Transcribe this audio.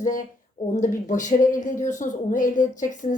ve onda bir başarı elde ediyorsunuz, onu elde edeceksiniz.